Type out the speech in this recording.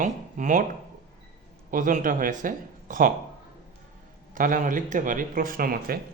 মোট ওজনটা হয়েছে খ। তাহলে আমরা লিখতে পারি প্রশ্ন মতে।